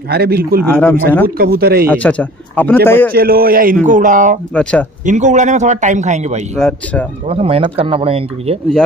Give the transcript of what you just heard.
अरे बिल्कुल, आराम से, मजबूत कबूतर है ये। अच्छा, अपने बच्चे लो या इनको उड़ाओ। अच्छा, इनको उड़ाने में थोड़ा टाइम खाएंगे भाई। अच्छा, थोड़ा सा मेहनत करना पड़ेगा इनके पीछे। यार।